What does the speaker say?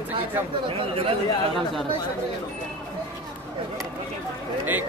आराम से, आराम। एक।